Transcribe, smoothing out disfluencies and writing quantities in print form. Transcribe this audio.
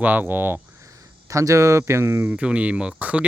불구하고 탄저병균이 뭐 크게